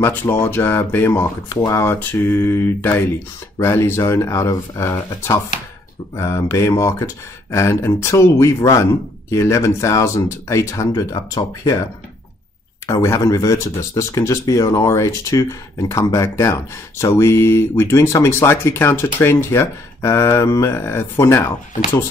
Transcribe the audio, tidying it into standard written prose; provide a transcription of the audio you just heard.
Much larger bear market, 4 hour to daily rally zone out of a tough bear market. And until we've run the 11,800 up top here, we haven't reverted this. This can just be an RH2 and come back down. So we're doing something slightly counter trend here for now until